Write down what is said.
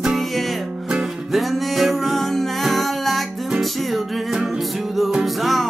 The air. Then they run out like them children to those.